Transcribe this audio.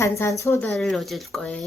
탄산소다를 넣어줄 거예요.